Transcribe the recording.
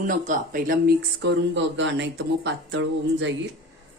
नका, पहिला मिक्स करून बघा, नाही तर मग पातळ होऊन जाईल.